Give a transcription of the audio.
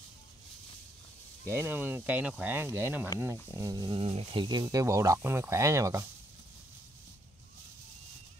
Rễ nó, cây nó khỏe, rễ nó mạnh thì cái bộ đọt nó mới khỏe nha bà con.